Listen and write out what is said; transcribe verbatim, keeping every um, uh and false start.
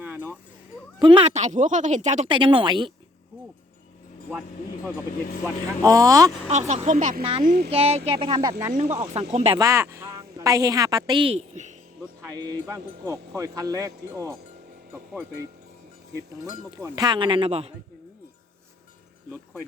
มาเนาะ เพิ่งมาตายผัวค่อยก็เห็นเจ้าตั้งแต่ยังหน่อย ผู้วัดนี่ค่อยก็ไปเฮ็ดวัดข้าง อ๋อ ออกสังคมแบบนั้น แกแกไปทำแบบนั้นนึกว่าออกสังคมแบบว่า ทาง ไปเฮฮาปาร์ตี้ รถไถบ้านกุกกอกค่อยคันแรกที่ออก ก็ค่อยไปเฮ็ดทั้งหมดมาก่อน ทางอันนั้นนะบ่ ได้แค่นี้รถค่อย